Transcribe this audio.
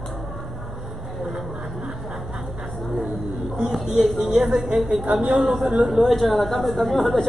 Y ese en camión lo echan a la cama del camión, lo echan.